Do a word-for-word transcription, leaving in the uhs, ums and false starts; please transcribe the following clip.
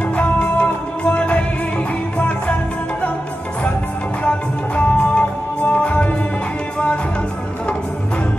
अलैहि वसल्लम, सल्लल्लाहु अलैहि वसल्लम।